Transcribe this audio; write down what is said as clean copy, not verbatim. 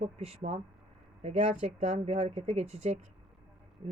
Çok pişman ve gerçekten bir harekete geçecek.